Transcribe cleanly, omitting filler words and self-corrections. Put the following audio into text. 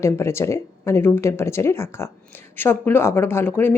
টেম্পারেচারে, মানে রুম টেম্পারেচারে রাখা। সবগুলো আবারও ভালো করে।